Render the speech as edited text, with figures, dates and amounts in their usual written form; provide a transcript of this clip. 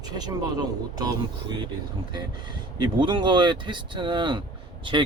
최신 버전 5.91인 상태. 이 모든 거의 테스트는 제